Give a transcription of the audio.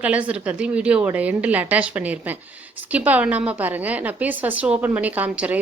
Colours இருக்கிறதையும் வீடியோவோட எண்டில் அட்டாச் பண்ணியிருப்பேன். ஸ்கிப் பண்ணாமல் பாருங்கள். நான் piece first open பண்ணி காமிச்சிடுறேன்.